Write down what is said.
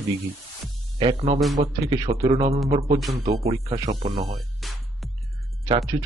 দিঘি। 1 November থেকে 17 November পর্যন্ত পরীক্ষা সম্পন্ন হয়। চাচু।